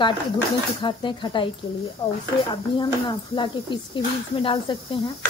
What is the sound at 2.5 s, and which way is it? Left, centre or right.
Speech, centre.